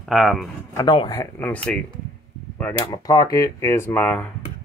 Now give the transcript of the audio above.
I don't let me see. What I got in my pocket is my